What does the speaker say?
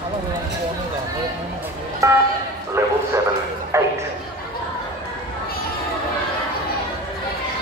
Level 7, 8.